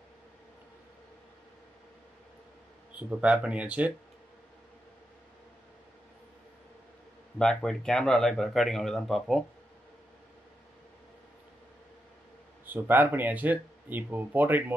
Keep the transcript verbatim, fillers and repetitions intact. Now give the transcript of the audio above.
So இப்போ பேர் பண்ணியாச்சு. பேக் போயிட்டு கேமராவில் இப்போ ரெக்கார்டிங் ஆகுதான்னு பார்ப்போம். ஸோ பேர் பண்ணியாச்சு. இப்போது போர்ட்ரேட் மோட்.